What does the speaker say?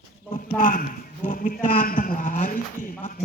ลบล้างดวงวิญญาณทั้งหลายที่มัก